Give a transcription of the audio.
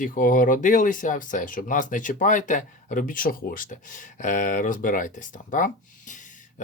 Огородилися, все, щоб нас не чіпайте, робіть, що хочете. Розбирайтесь там, да?